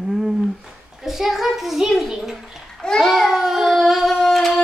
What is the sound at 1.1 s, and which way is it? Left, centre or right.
A child's voice, centre.